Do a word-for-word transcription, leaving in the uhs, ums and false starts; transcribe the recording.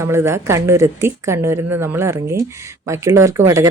നമ്മളിതാ കണ്ണൂരെത്തി. കണ്ണൂരിൽ നിന്ന് നമ്മൾ ഇറങ്ങി. ബാക്കിയുള്ളവർക്ക് വടകര.